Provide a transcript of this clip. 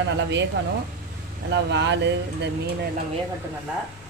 நல்லா வேகணும். நல்லா வால் இந்த மீன் எல்லாம் வேகட்டும் நல்லா.